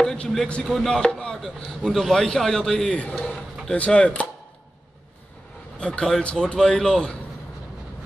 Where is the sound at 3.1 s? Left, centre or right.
Centre.